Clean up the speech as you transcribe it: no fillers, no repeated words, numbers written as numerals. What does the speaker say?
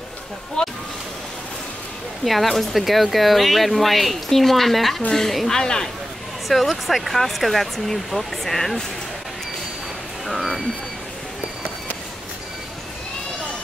Yeah, that was the Go-Go red and white quinoa macaroni. I like. So it looks like Costco got some new books in.